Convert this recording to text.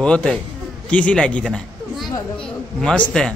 बहुत है। किसी लगी इतना मस्त है।